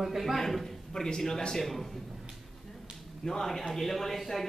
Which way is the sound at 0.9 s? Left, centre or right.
Centre.